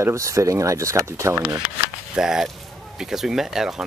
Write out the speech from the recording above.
It was fitting, and I just got through telling her that because we met at